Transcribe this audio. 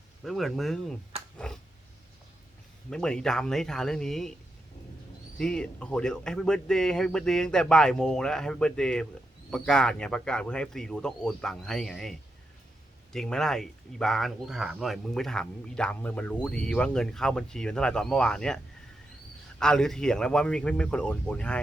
ไม่เหมือนมึง ไม่เหมือนอีดำนะที่ทาเรื่องนี้ ที่โอ้โหเดี๋ยว Happy Birthday Happy Birthday ตั้งแต่บ่ายโมงแล้ว Happy Birthday ประกาศไงประกาศเพื่อให้ FC รู้ต้องโอนตังค์ให้ไง จริงไหมล่ะอีบานกูถามหน่อย มึงไปถามอีดำมันรู้ดีว่าเงินเข้าบัญชีมันเท่าไหร่ตอนเมื่อวานเนี้ย อ่ะหรือเถียงแล้วว่าไม่มีคนโอนให้